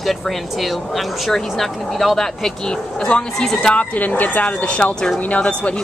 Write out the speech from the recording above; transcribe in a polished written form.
Good for him too. I'm sure he's not going to be all that picky as long as he's adopted and gets out of the shelter. We know that's what he